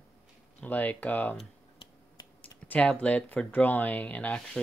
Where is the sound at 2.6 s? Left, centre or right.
Left.